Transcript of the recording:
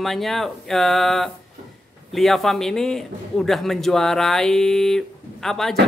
Namanya Lia Farm ini udah menjuarai apa aja?